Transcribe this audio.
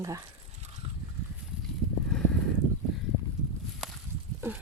ค่ะ